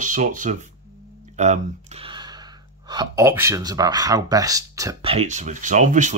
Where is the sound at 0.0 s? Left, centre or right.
Right.